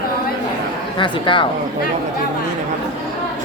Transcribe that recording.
59 ก็กฐินวันนี้นะครับ